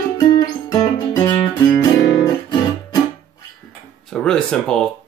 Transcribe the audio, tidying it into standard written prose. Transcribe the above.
So really simple.